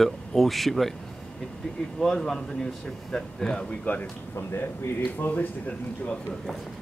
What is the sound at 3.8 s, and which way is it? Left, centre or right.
Speech, left.